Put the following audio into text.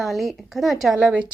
కదా, చాలా.